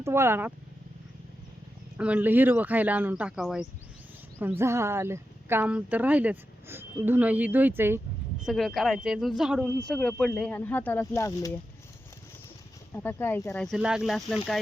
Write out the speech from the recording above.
वळणात म्हणलं हिरवं खायला आणून टाकावायचं, पण झालं काम तर राहिलंच. धुणं ही धुवायचंय, सगळं करायचंय, अजून झाडून ही सगळं पडलंय आणि हातालाच लागलंय. आता काय करायचं, लागलं असलं आणि काय.